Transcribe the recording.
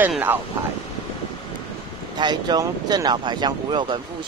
郑老牌，台中郑老牌香菇肉羹。